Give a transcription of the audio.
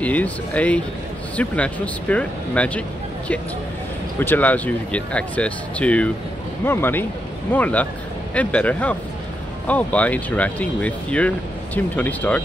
Is a supernatural spirit magic kit, which allows you to get access to more money, more luck, and better health, all by interacting with your Team Tony Stark.